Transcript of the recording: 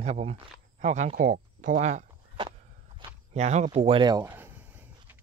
ครับผม เฮาขังคอก เพราะว่าหญ้าเฮาก็ปลูกไว้แล้ว